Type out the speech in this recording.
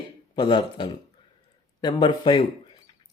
పదార్థాలు. నెంబర్ 5.